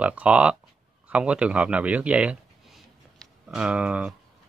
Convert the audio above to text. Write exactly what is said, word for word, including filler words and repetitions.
Là khó, không có trường hợp nào bị đứt dây hết. À,